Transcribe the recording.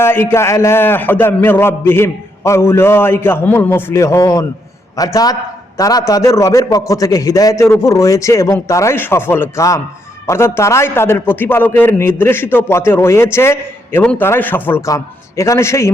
আলা হুদাম মির রাব্বিহিম ওয়া উলাইকা হুমুল মুফলিহুন। অর্থাৎ তারা তাদের রবের পক্ষ থেকে হিদায়াতের উপর রয়েছে এবং তারাই সফল কাম। অর্থাৎ তারাই তাদের প্রতিপালকের নির্দেশিত পথে রয়েছে এবং তারাই সফল কাম। এখানে সেই।